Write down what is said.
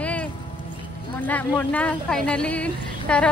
Mona finally ତାର।